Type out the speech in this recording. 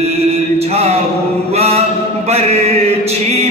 उलझा हुआ बर्छी।